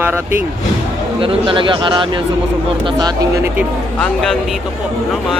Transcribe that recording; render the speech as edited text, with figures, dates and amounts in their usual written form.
Dumarating. Ganun talaga karami ang sumusuporta sa ating unity hanggang dito po, no, mga